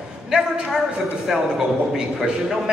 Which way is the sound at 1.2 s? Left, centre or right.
Centre.